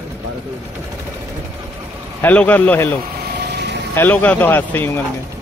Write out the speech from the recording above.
Hello कर लो, hello hello कर दो हाथ से ही उंगल में।